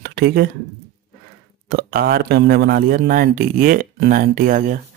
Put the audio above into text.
तो ठीक है, तो आर पे हमने बना लिया 90, ये 90 आ गया।